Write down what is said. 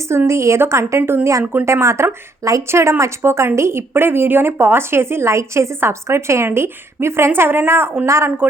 ఏదో కంటెంట్ ఉంది అనుకుంటే మాత్రం లైక్ చేయడం మర్చిపోకండి. ఇప్పుడే వీడియోని పాజ్ చేసి లైక్ చేసి సబ్స్క్రైబ్ చేయండి. మీ ఫ్రెండ్స్ ఎవరైనా ఉన్నారనుకో.